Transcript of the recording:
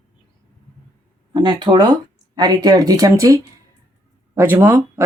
અને થોડો આ રીતે અડધી ચમચી અજમો.